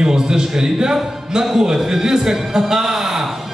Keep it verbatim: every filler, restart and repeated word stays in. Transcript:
Гнездышко, ребят, накроет медведь, сказать: ха-ха!